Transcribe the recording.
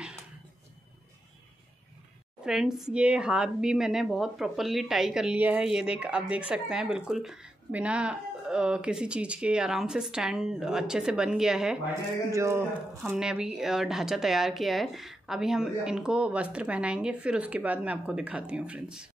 Friends, ये हाथ भी मैंने बहुत प्रॉपरली टाई कर लिया है। ये आप देख सकते हैं, बिल्कुल बिना किसी चीज़ के आराम से स्टैंड अच्छे से बन गया है जो हमने अभी ढांचा तैयार किया है। अभी हम इनको वस्त्र पहनाएंगे, फिर उसके बाद मैं आपको दिखाती हूँ फ्रेंड्स।